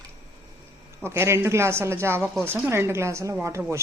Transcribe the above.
Okay, 2 గ్లాసుల జావ కోసం 2 గ్లాసుల వాటర్ పోసి.